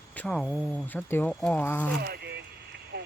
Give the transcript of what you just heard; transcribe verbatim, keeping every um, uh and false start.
Chao, sao tiêu à.